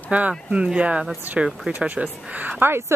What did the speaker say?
Yeah, that's true. Pretty treacherous. All right, so.